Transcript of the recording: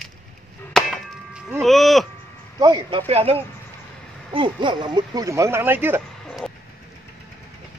អឺ ចុយដល់ពេលអាហ្នឹងអឺឡាមុតធ្វើចម្រើណាណៃទៀត។